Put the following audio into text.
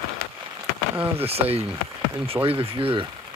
And the sign, enjoy the view.